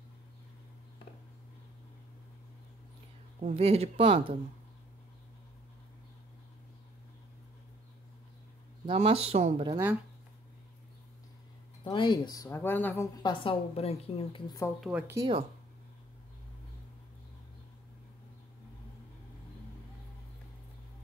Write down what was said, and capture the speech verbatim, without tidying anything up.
Com verde pântano. Dá uma sombra, né? Então, é isso. Agora, nós vamos passar o branquinho que faltou aqui, ó.